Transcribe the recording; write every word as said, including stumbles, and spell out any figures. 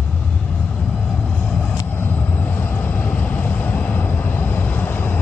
(no speech)